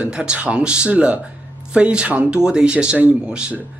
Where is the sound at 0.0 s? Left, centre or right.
Centre.